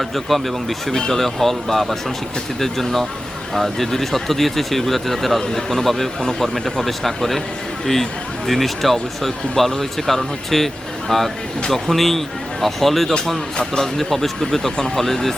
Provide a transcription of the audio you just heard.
কার্যক্রম এবং বিশ্ববিদ্যালয় হল বা আবাসন শিক্ষার্থীদের জন্য যে দুটি শর্ত দিয়েছে সেইগুলোতে যাতে রাজনীতি কোনোভাবে কোনো ফরম্যাটে প্রবেশ না করে, এই জিনিসটা অবশ্যই খুব ভালো হয়েছে। কারণ হচ্ছে যখনই হলে যখন ছাত্র রাজনীতি প্রবেশ করবে তখন হলে যে